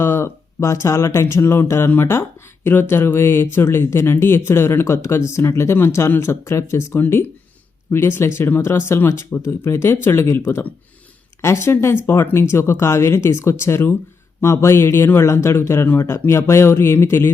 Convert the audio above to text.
బాగా చాలా టెన్షన్లో ఉంటారనమాట. ఈరోజు జరగబోయే ఎపిసోడ్లో ఇదేనండి. ఎపిసోడ్ ఎవరైనా కొత్తగా చూస్తున్నట్లయితే మన ఛానల్ సబ్స్క్రైబ్ చేసుకోండి. వీడియోస్ లైక్ చేయడం మాత్రం అస్సలు మర్చిపోతూ. ఇప్పుడైతే ఎపిసోడ్లోకి వెళ్ళిపోతాం. యాక్సిడెంట్ అయిన స్పాట్ నుంచి ఒక కావ్యని తీసుకొచ్చారు. మా అబ్బాయి ఏడి అని వాళ్ళంతా అడుగుతారనమాట. మీ అబ్బాయి ఎవరు ఏమీ తెలియదు.